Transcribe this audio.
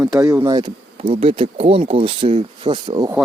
Коментарів навіть робити конкурс, охват.